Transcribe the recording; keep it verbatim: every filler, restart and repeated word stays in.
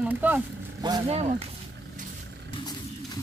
Un montón. Caminemos.